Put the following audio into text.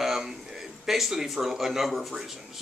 Basically for a number of reasons.